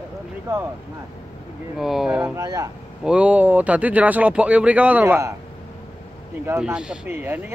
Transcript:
Mriko, Mas. Pinggir Oh. jalan raya. Oh, dadi jenengan slobokke mriko ngoten, Pak? Tinggal nancepi. Ya, ini.